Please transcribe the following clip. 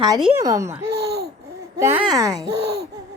হারিয়ে মাম্মা, তাই।